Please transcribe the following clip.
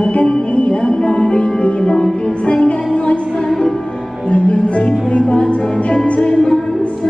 跟你仰望，願意忘掉世間哀傷，寧願只配掛在團聚晚上。